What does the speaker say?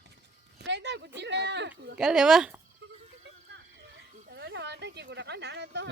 Cái gì mà.